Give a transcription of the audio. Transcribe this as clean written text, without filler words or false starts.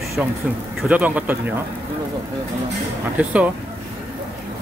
씨, 무슨 겨자도 안 갖다 주냐? 아, 됐어.